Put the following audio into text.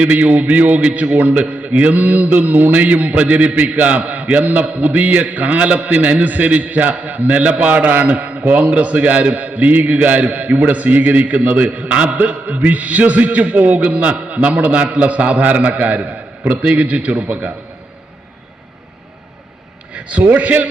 Media ഉപയോഗിച്ചുകൊണ്ട് എന്ത് നുണയും പ്രചരിപ്പിക്കാം എന്ന പുതിയ കാലത്തിനനുസരിച്ച നിലപാടാണ് കോൺഗ്രസ്സുകാരും ലീഗുകാരും ഇവിടെ സ്വീകരിക്കുന്നത്. അത് വിശ്വസിച്ചു പോകുന്ന നമ്മുടെ നാട്ടിലെ സാധാരണക്കാരും, പ്രത്യേകിച്ച് ചെറുപ്പക്കാർ. സോഷ്യൽ